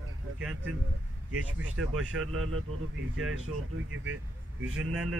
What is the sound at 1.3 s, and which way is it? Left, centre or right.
Speech, right.